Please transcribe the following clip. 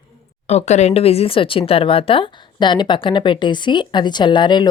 ఒక 2 విజిల్స్ వచ్చిన తర్వాత దాన్ని పక్కన పెట్టేసి అది చల్లారే.